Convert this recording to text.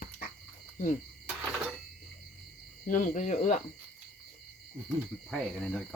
อืม นมก็จะเอื้อ แพ้กันหน่อย.